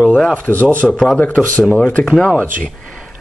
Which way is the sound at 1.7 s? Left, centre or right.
Left.